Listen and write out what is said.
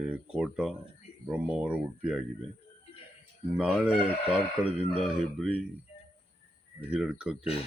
ಕೋಟ, ಬ್ರಹ್ಮಾವರ, ಉಡುಪಿ ಆಗಿದೆ. ನಾಳೆ ಕಾರ್ಕಳದಿಂದ ಹೆಬ್ರಿ, ಹಿರಡ್ಕಕ್ಕೆ.